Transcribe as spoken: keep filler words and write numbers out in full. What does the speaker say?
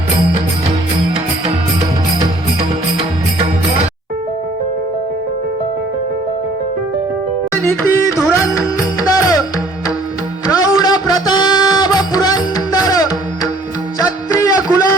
नीती धुरंदर, प्रौढ प्रताप पुरंदर, क्षत्रिय कुल.